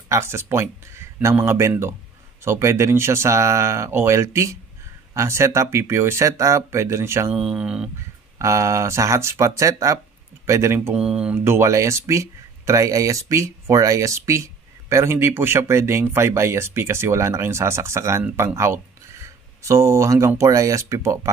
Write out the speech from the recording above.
Access point ng mga bendo. So pwede rin siya sa OLT setup, PPO setup, pwede rin siyang sa hotspot setup, pwede rin pong dual ISP, 3 ISP, 4 ISP. Pero hindi po siya pwedeng 5 ISP kasi wala na kayong sasaksakan pang out. So hanggang 4 ISP po.